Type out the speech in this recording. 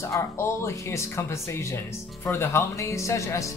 Are all his compositions for the harmony, such as.